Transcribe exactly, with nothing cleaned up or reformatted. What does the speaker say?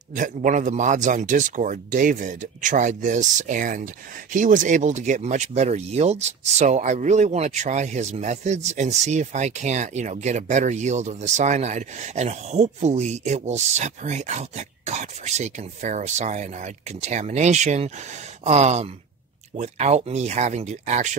One of the mods on Discord, David, tried this and he was able to get much better yields. So I really want to try his methods and see if I can't, you know, get a better yield of the cyanide, and hopefully it will separate out that godforsaken ferrocyanide contamination um, without me having to actually